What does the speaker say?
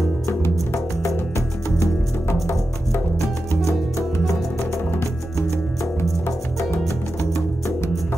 (no speech)